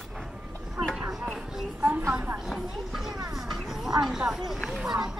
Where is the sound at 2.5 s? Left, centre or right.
Centre.